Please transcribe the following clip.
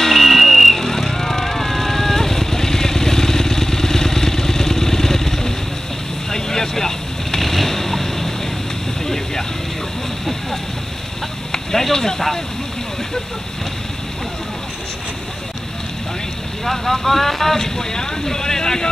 最悪や。最悪や。大丈夫ですか？頑張れ。